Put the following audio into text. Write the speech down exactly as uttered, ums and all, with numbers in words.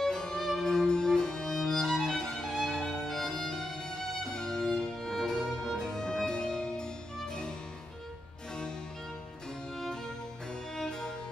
(no speech)